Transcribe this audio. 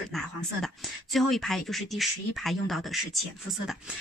奶黄色的，最后一排也就是第11排用到的是浅肤色的。